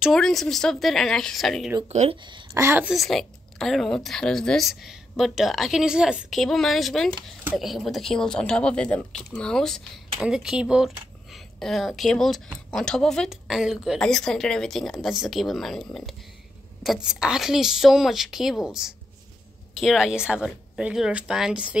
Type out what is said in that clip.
Stored in some stuff there and actually started to look good. I have this, like, I don't know what the hell is this, but I can use it as cable management. Like I can put the cables on top of it, the mouse and the keyboard cables on top of it, and it look good. I just connected everything, and that's the cable management. That's actually so much cables. Here I just have a regular fan just